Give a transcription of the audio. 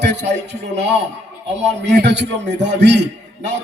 চাইছিল না, আমার মেয়েটা ছিল মেধাবী না।